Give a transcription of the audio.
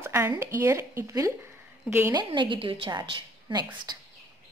And here it will gain a negative charge. Next.